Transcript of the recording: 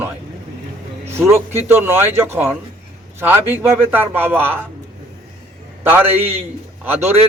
নয়, সুরক্ষিত নয় যখন, স্বাভাবিকভাবে তার বাবা তার এই আদরের।